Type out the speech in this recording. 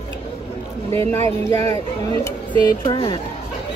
That night when y'all said try it.